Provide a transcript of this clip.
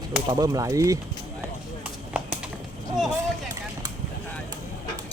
ดูปลาเบิ้มไหล